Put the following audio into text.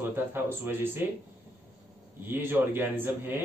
होता था, उस वजह से ये जो ऑर्गेनिज्म है।